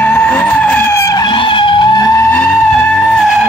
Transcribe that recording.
(no speech)